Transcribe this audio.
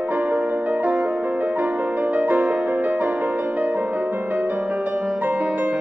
(no speech)